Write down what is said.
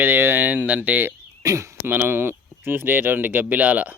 ఏంటంటే మనం చూసేటువంటి గబ్బిలాల.